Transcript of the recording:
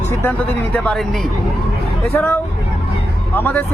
সিদ্ধান্ত তিনি নিতে পারেননি। এছাড়াও আমাদের।